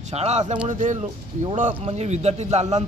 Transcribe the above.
शाळा असल्यामुळे ते एवढं म्हणजे विद्यार्थी लहान लहान.